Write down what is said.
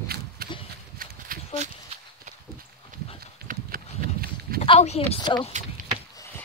From out here, so.